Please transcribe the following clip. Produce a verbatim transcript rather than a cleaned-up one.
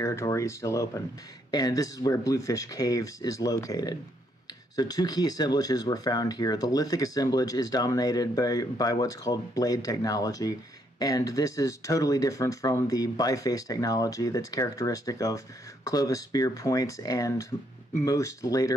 Territory is still open. And this is where Bluefish Caves is located. So two key assemblages were found here. The lithic assemblage is dominated by, by what's called blade technology, and this is totally different from the biface technology that's characteristic of Clovis spear points and most later